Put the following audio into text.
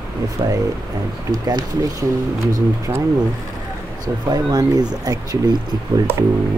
If I do calculation using triangle, so phi 1 is actually equal to